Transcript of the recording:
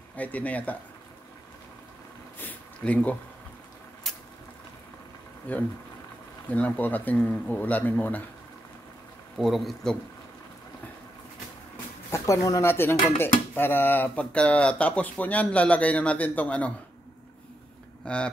Ay, 10 na yata. Linggo. Yun. Yun lang po ang ating uulamin muna. Purong itlog. Takpan muna natin ng konti para pagkatapos po niyan, lalagay na natin tong ano,